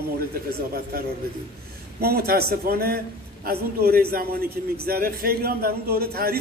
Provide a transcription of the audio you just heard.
مورد قضاوت قرار بدیم. ما متاسفانه از اون دوره زمانی که می‌گذره خیلی هم در اون دوره تعریف.